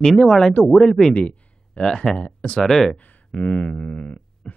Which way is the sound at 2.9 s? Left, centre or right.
Left.